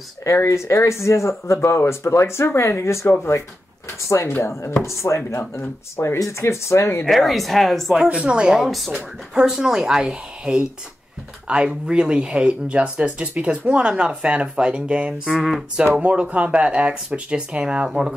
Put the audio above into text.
Ares, he has the bows, but like Superman, you just go up and like slam you down, and then slam you down, and then slam you. He just keeps slamming you down. Ares has like the long sword. Personally, I really hate Injustice, just because, one, I'm not a fan of fighting games. Mm-hmm. So Mortal Kombat X, which just came out, Mortal